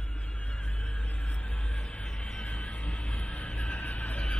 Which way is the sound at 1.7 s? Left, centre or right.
Left.